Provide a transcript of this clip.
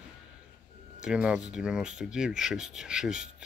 13,99, 6, 6.